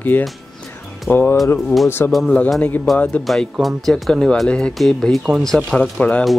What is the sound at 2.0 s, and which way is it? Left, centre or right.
Music, left.